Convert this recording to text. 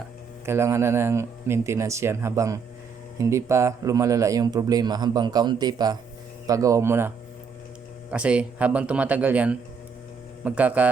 Kailangan na ng maintenance yan habang hindi pa lumalala yung problema, habang kaunti pa, pagawa mo na. Kasi habang tumatagal yan, magkaka